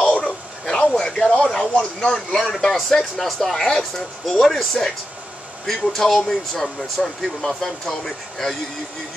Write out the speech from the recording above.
Older, and I got older, I wanted to learn about sex, and I started asking, well, what is sex? People told me, certain people in my family told me, you